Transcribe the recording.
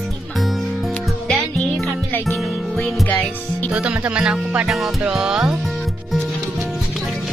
5. Dan ini kami lagi nungguin guys. Tuh teman-teman aku pada ngobrol.